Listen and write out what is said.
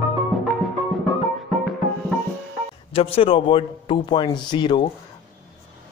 जब से रोबोट 2.0।